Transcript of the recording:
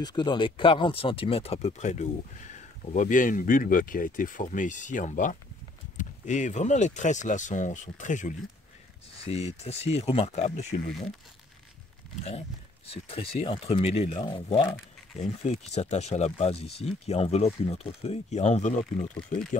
Jusque dans les 40 cm à peu près de haut. On voit bien une bulbe qui a été formée ici en bas. Et vraiment les tresses là sont très jolies. C'est assez remarquable chez l'oignon. Hein, c'est tressé, entremêlé là, on voit, il y a une feuille qui s'attache à la base ici, qui enveloppe une autre feuille, qui enveloppe une autre feuille, qui